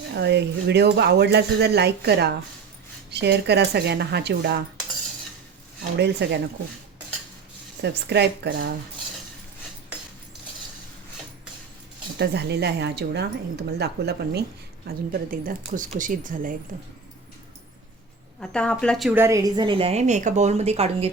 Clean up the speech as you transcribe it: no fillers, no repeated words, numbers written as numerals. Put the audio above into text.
Video आवडला असेल तर लाईक करा, शेअर करा सगळ्यांना. हा चिवडा आवडेल सगळ्यांना खूप. सबस्क्राईब करा. आता झालेला आहे हा चिवडा, तुम्हाला दाखवला पण मी. अजून परत एकदा खुसखुशीत झाला एकदम. आता आपला चिवडा रेडी झालेला आहे. मी एका बाउलमध्ये काढून घेते.